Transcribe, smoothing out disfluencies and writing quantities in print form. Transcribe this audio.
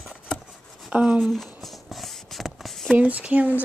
James Cameron's.